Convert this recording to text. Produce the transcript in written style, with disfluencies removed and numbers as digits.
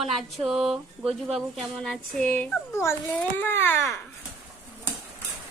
আছো? গজু বাবু কেমন আছে? বলো না।